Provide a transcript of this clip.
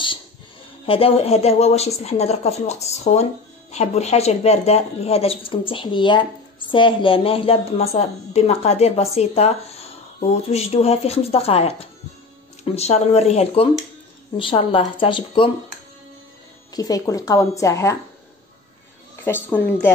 هذا هو واش يصلح لنا دركا في الوقت السخون، نحبوا الحاجة البارده، لهذا جبت لكم تحلية سهلة ماهله بمقادير بسيطة وتوجدوها في 5 دقائق. ان شاء الله نوريها لكم، ان شاء الله تعجبكم كيف يكون القوام تاعها، كيفاش تكون من.